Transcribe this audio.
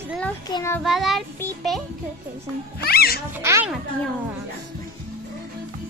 Los que nos va a dar Pipe, creo que son. ¡Ay, Matías!